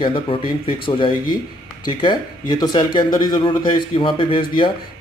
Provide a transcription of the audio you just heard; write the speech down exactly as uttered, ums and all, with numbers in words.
अंदर protein fix हो जाएगी, ठीक है। ये तो सेल के अंदर ही ज़रूरत है इसकी, वहाँ पे भेज दिया।